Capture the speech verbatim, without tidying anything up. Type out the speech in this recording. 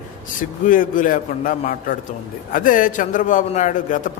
సిగ్గు ఎగ్గు లేకుండా మాట్లాడుతుంది. అదే చంద్రబాబు నాయుడు గత.